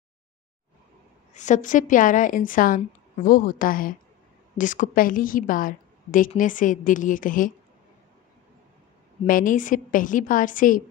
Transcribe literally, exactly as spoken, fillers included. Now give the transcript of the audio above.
सबसे प्यारा इंसान वो होता है जिसको पहली ही बार देखने से दिल ये कहे, मैंने इसे पहली बार से।